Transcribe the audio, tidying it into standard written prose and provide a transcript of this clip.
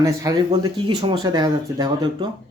মানে শারীরিক বলতে কি কি সমস্যা দেখা যাচ্ছে দেখো তো একটু।